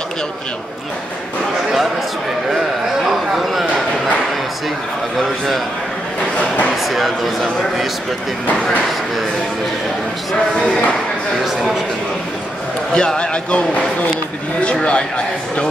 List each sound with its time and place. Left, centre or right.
3.1 s a sound: centre
6.9 s speech: centre
12.9 s speech: centre